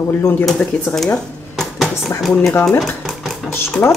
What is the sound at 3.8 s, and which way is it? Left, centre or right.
Speech, left.